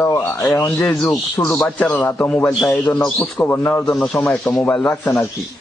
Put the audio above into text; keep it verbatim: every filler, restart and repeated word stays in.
এখন যে যুগ, ছোট বাচ্চারা হাতে মোবাইল, তাই এই জন্য খোঁজখবর নেওয়ার জন্য সময় একটা মোবাইল রাখছেন আর কি।